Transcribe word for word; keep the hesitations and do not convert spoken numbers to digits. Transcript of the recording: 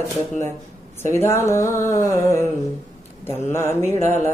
रत्न संविधान त्यांना मिळाला.